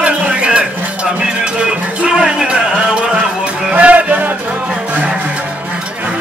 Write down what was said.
Morikɛ a miiri so suba in bɛna wara bɔ.